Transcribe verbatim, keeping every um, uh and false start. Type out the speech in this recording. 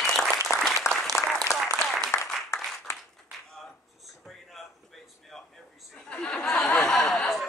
Uh, to Serena, who beats me up every single year.